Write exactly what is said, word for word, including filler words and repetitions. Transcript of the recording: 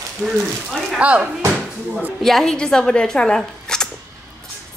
Oh. Yeah, he just over there trying to.